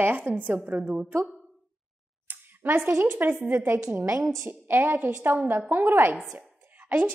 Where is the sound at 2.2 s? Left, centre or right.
Right.